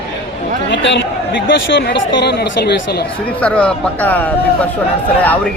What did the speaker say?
ಮತ್ತೆ big boss show ನಡೆಸ್ತಾರ, ನಡೆಸಲ್ವ ಈ ಸಲ? ಸುದೀಪ್ ಸರ್ ಪಕ್ಕ big boss show ನಡೆಸ್ತಾರೆ ಅವರಿಗೆ.